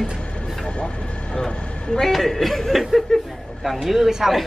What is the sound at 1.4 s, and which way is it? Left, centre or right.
Speech, centre.